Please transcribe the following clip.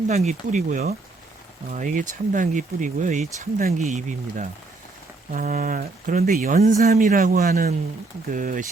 참당귀 뿌리고요. 이게 참당귀 뿌리고요. 이 참당귀 잎입니다. 그런데 연삼이라고 하는 그